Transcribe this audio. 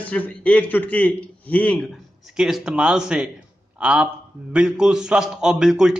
सिर्फ एक चुटकी हींग के इस्तेमाल से आप बिल्कुल स्वस्थ और बिल्कुल।